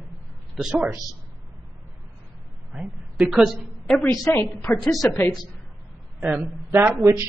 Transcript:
The source. Right? Because every saint participates that which